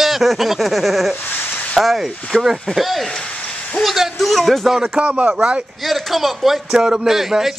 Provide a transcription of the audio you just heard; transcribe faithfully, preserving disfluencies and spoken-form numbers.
Hey, come here. Hey, who was that dude on This on the come up, right? Yeah, the come up, boy. Tell them niggas, hey, man. Hey,